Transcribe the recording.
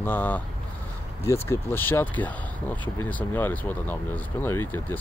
На детской площадке, ну, чтобы вы не сомневались, вот она у меня за спиной, видите, детская.